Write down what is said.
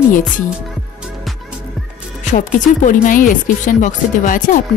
নিয়েছি। সব কিছুর পরিমাণই ডেসক্রিপশন বক্সে দেওয়া আছে, আপনি।